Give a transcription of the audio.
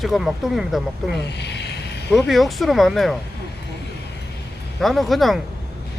지금 막동입니다. 막동이. 겁이 억수로 많네요. 나는 그냥.